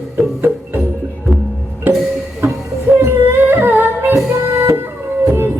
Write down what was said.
เชื่อไม่ได้